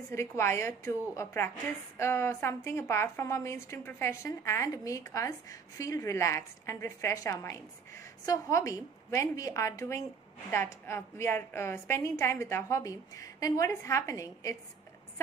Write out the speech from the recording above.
Required to practice something apart from our mainstream profession and make us feel relaxed and refresh our minds. So hobby, when we are doing that, we are spending time with our hobby, then what is happening? It's